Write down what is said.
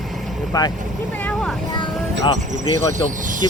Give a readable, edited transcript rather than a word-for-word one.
ไป ขึ้นไปแล้วเหรอ เอาคลิปนี้ก็จบคลิป